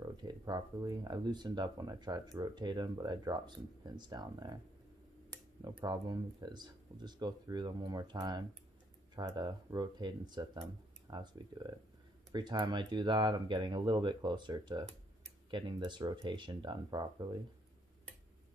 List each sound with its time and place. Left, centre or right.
0.0 s speech: centre